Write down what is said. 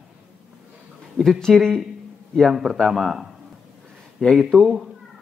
Itu ciri yang pertama, yaitu